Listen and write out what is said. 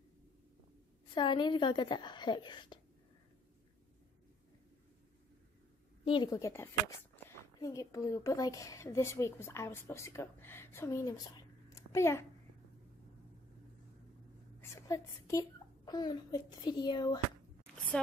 So I need to go get that fixed. Need to go get that fixed. I need to get blue, but like this week was I was supposed to go. So I mean, I'm sorry. But yeah. So let's get on with the video. So.